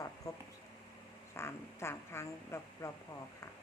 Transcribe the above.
อดครบ สามครั้งเราพอค่ะ